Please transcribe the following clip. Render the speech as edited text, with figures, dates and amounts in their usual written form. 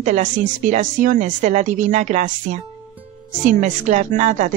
Las inspiraciones de la Divina Gracia, sin mezclar nada de